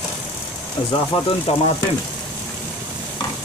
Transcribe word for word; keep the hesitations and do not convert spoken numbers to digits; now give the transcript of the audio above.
إضافة طماطم.